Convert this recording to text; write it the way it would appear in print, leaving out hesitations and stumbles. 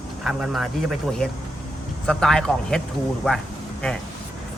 ทำกันมาที่จะเป็นตัว H สไตล์ของ H2 ถูกป่ะเนี่ย